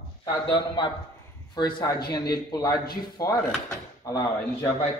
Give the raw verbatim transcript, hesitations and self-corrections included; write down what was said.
Tá dando uma forçadinha nele pro lado de fora. Olha lá, ó, ele já vai.